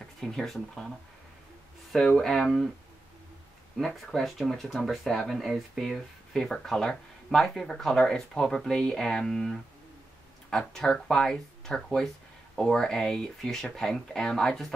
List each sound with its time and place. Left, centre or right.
0.2 s speech: centre
2.1 s speech: centre
3.7 s speech: centre
10.7 s speech: centre